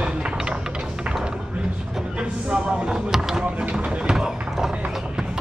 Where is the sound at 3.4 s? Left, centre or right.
Right.